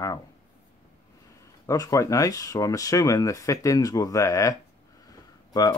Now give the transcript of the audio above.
Wow. Looks quite nice. So I'm assuming the fittings go there, but